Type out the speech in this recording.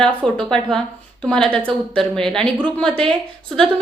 Photo पाठवा, तुम्हाला त्याचं उत्तर मिळेल. आणि ग्रुपमध्ये सुद्धा तुम्ही.